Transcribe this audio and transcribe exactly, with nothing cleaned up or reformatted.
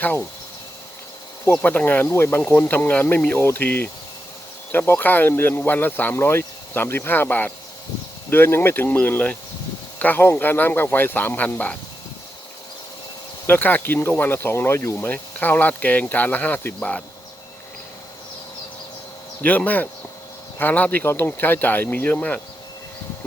ช่า พวกพนักงานด้วยบางคนทำงานไม่มีโอที เฉพาะค่าเงินเดือนวันละสามร้อยสามสิบห้าบาท เดือนยังไม่ถึงหมื่นเลย ค่าห้องค่าน้ำค่าไฟสามพันบาท แล้วค่ากินก็วันละสองร้อยอยู่ไหม ข้าวราดแกงจานละห้าสิบบาท เยอะมาก ภาระที่เขาต้องใช้จ่ายมีเยอะมาก